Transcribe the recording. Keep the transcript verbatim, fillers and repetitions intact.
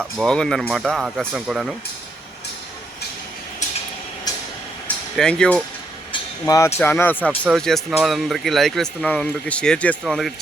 బాగుందన్నమాట ఆకాశం కూడాను. Thank you. మా ఛానల్ సబ్స్క్రైబ్ చేస్తున్న వాళ్ళందరికీ, లైక్లు ఇస్తున్న వాళ్ళందరికీ, షేర్ చేస్తున్న వాళ్ళందరికీ.